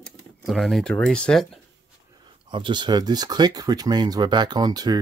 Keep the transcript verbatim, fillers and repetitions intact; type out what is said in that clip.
that I need to reset. I've just heard this click, which means we're back onto